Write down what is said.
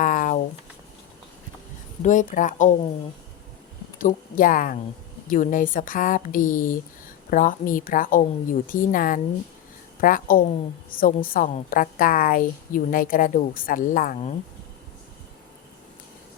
าว ด้วยพระองค์ ทุกอย่างอยู่ในสภาพดีเพราะมีพระองค์อยู่ที่นั้น พระองค์ทรงส่องประกายอยู่ในกระดูกสันหลัง